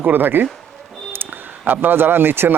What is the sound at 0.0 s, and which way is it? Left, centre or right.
Speech, right.